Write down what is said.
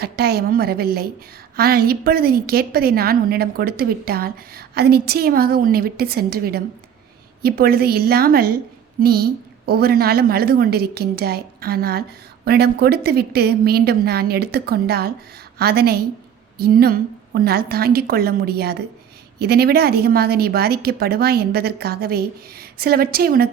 கட்டாயமும் வரவில்லை. ஆனால் இப்பொழுது நீ கேட்பதை நான் உன்னிடம் கொடுத்து விட்டால் அது நிச்சயமாக உன்னை விட்டு சென்றுவிடும். இப்பொழுது இல்லாமல் நீ ஒவ்வொரு நாளும் அழுது கொண்டிருக்கின்றாய். ஆனால் உன்னிடம் கொடுத்துவிட்டு மீண்டும் நான் எடுத்துக்கொண்டால் அதனை இன்னும் உன்னால் தாங்கிக் கொள்ள முடியாது. இதனை விட அதிகமாக நீ பாதிக்கப்படுவாய் என்பதற்காகவே சிலவற்றை உனக்கு.